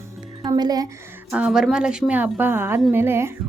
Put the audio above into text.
ಆಮೇಲೆ ವರಮಹಾಲಕ್ಷ್ಮಿ ಹಬ್ಬ ಆದಮೇಲೆ.